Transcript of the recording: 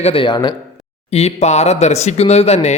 പ്രത്യേകതയാണ്. ഈ പാറ ദർശിക്കുന്നത് തന്നെ.